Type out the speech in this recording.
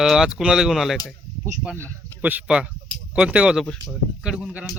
आज कुणाला घेऊन आलाय काय? पुष्पांना. पुष्पा. कोणत्या गावचा पुष्पा? कडगुणकरांचा.